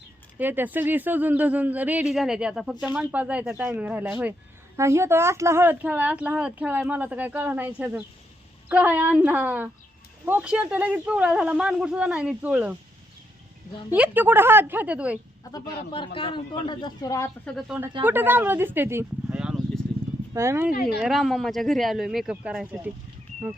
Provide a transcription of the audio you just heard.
येत्या सगळी सजून धजून रेडी झाल्या ते. आता फक्त मंडपात जायचा टायमिंग राहिला होय. हा, हे तर असला हळद खेळाय, असला हळद खेळाय, मला तर काय कळलं नाही अजून. काय अण्णा हो, शर्ट लगेच पिवळा झाला, मानगुट सुद्धा नाही नीट चोळलं. इतके कुठं हळद खेळतात वय? आता परत परत कारण तोंडात असतो आता सगळं तोंडाच्या. कुठं जांभळं दिसते ती? हाय आणून दिसली. काय माहिती, राममामाच्या घरी आलोय मेकअप करायसाठी.